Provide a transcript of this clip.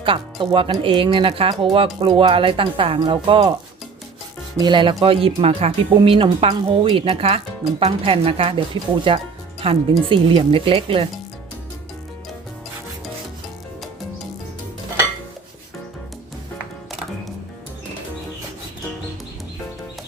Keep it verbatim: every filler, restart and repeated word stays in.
กักตัวกันเองเนี่ยนะคะ เพราะว่ากลัวอะไรต่างๆ เราก็ มีอะไรแล้วก็หยิบมาค่ะ พี่ปูมีขนมปังโฮลวีตนะคะขนมปังแผ่นนะคะ เดี๋ยวพี่ปูจะหั่นเป็นสี่เหลี่ยมเล็ก ๆ เลย